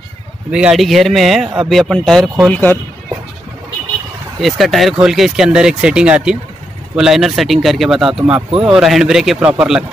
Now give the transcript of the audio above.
अभी गाड़ी घेर में है। अभी अपन टायर खोल कर इसका टायर खोल के इसके अंदर एक सेटिंग आती है, वो लाइनर सेटिंग करके बताता हूँ मैं आपको। और हैंड ब्रेक ये प्रॉपर लगता है।